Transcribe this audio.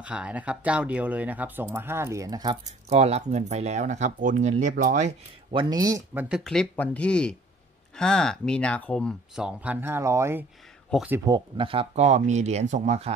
ขายนะครับ เจ้าเดียวเลยนะครับ ส่งมา 5 เหรียญนะครับ ก็รับเงินไปแล้วนะครับ โอนเงินเรียบร้อย วันนี้บันทึกคลิปวันที่ 5 มีนาคม 2566 นะครับ ก็มีเหรียญส่งมาขาย